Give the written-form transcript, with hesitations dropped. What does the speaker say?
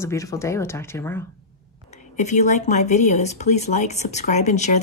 It's a beautiful day. We'll talk to you tomorrow. If you like my videos, please like, subscribe, and share.